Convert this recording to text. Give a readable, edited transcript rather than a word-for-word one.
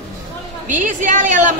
5 jäljellä.